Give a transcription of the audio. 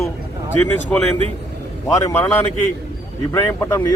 జీర్ణించుకోలేంది. వారి మరణానికి ఇబ్రహీంపట్నం.